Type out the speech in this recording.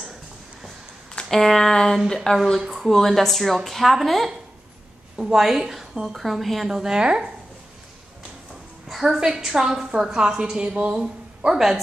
And a really cool industrial cabinet, white, little chrome handle there. Perfect trunk for a coffee table or bed.